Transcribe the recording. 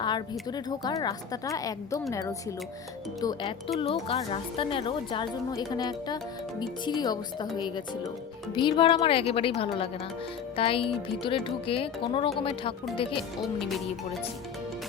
আর ভেতরে ঢোকার রাস্তাটা একদম ন্যারো ছিল। তো এত লোক আর রাস্তা ন্যারো, যার জন্য এখানে একটা বিচ্ছিরি অবস্থা হয়ে গেছিল। ভিড়ভাড় আমার একেবারেই ভালো লাগে না, তাই ভিতরে ঢুকে কোনো রকমের ঠাকুর দেখে অমনি বেরিয়ে পড়েছি।